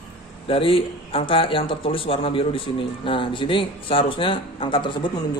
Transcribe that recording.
Dari angka yang tertulis warna biru di sini. Nah, di sini seharusnya angka tersebut menunjukkan.